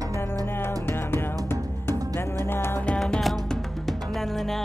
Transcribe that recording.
No, no, no, no, no. No, no, no, no, no. No, no, no.